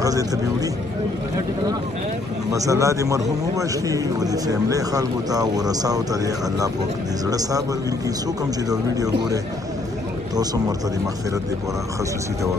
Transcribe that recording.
ځای ته به وړي. بس الله دې مرحوم وبخښي او د فیملۍ خلکو ته ورثاو ته دې الله پاک دې زړه صبر ورکړي. څوک هم چې دا ویډیو ګوري، تاسو هم ورته د مغفرت دپاره خصوصي دعا.